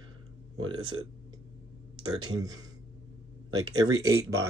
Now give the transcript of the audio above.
What is it? 13, like every 8 boxes.